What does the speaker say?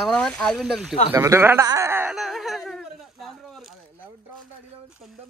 Alvin double two. വേണ്ട.